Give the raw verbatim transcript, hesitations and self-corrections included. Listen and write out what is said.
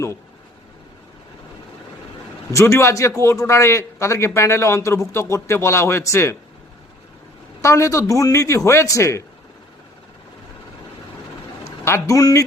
যদিও আজকে কোর্ট অর্ডারে তাদেরকে প্যানেলে অন্তর্ভুক্ত করতে বলা হয়েছে। তাহলে তো দুর্নীতি হয়েছে, আর দুর্নীতি।